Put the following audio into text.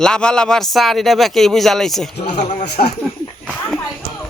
লাফা লাফার চার এটা বেঁকেই বুঝা লাইছে।